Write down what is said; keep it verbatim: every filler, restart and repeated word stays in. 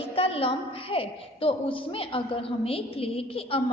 का लंप है तो उसमें अगर हमें क्ले की।